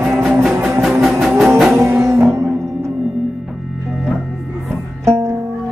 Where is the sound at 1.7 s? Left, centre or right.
Right.